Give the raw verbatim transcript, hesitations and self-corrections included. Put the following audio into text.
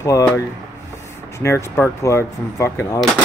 Plug, generic spark plug from fucking Auto.